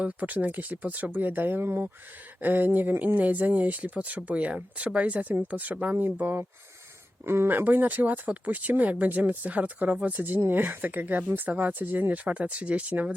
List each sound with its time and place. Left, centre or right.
0.0 s speech: right